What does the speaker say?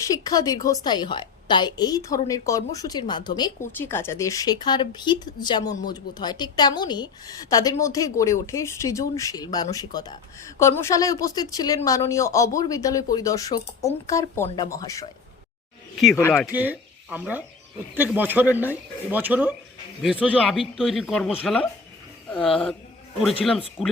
শিক্ষা দীর্ঘস্থায়ী হয়, তাই এই ধরনের কর্মসূচির মাধ্যমে কচি কাচাদের শেখার ভিত যেমন মজবুত হয়, ঠিক তেমনই তাদের মধ্যে গড়ে ওঠে সৃজনশীল মানসিকতা। কর্মশালায় উপস্থিত ছিলেন মাননীয় অবর বিদ্যালয় পরিদর্শক ওঙ্কার পণ্ডা মহাশয়। কি হলো আজকে? আমরা প্রত্যেক বছরের ন্যায় এবছরও ভেষজ আবির তৈরির কর্মশালা করেছিলাম স্কুলে।